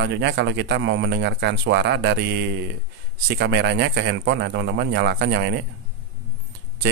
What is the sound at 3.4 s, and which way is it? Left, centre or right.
Speech, right.